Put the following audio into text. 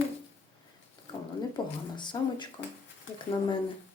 Така вона непогана самочка, як на мене.